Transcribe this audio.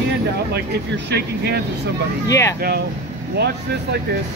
Hand out, like if you're shaking hands with somebody. Yeah. Now, watch this like this.